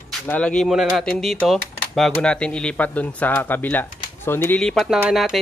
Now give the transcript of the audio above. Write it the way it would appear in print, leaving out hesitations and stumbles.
Lalagay muna natin dito bago natin ilipat dun sa kabila. So nililipat na nga natin.